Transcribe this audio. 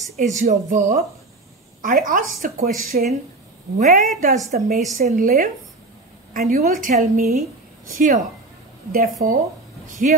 Is your verb. I ask the question, where does the mason live? And you will tell me here. Therefore, here.